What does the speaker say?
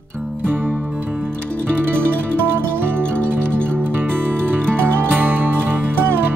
(no speech)